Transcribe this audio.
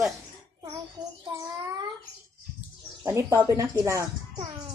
วันนี้เปาเป็นนักกีฬา